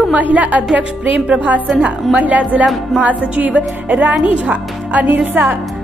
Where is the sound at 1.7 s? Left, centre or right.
Right.